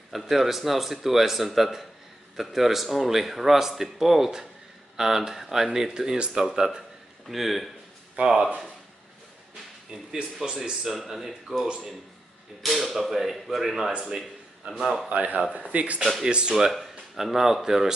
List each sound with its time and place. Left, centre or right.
0.1 s speech: centre
7.2 s speech: centre
8.2 s speech: centre
10.1 s speech: centre
11.6 s speech: centre
12.6 s speech: centre
15.0 s speech: right
16.3 s speech: right
17.1 s speech: centre